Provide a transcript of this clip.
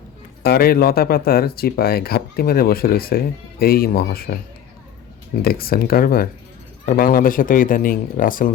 আর এই লতা পাতার চিপায় ঘাপটি মেরে বসে রয়েছে এই মহাশয়। দেখছেন কারবার। আর বাংলাদেশে তো ইদানিং রাসেল।